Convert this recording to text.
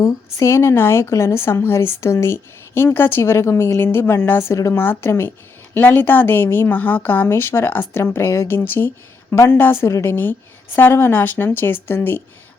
సేన నాయకులను సంహరిస్తుంది. ఇంకా చివరకు మిగిలింది భండాసురుడు మాత్రమే. లలితాదేవి మహాకామేశ్వర అస్త్రం ప్రయోగించి భండాసురుడిని సర్వనాశనం చేస్తుంది.